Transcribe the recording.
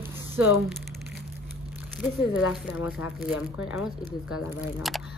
So this is the last thing I want to have today. I want to eat this gala right now.